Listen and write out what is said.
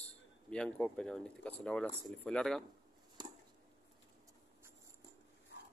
Bianco, pero en este caso la bola se le fue larga.